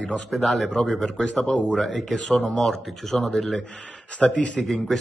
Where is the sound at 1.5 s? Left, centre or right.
Left.